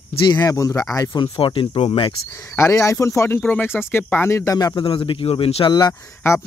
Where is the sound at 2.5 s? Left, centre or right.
Left.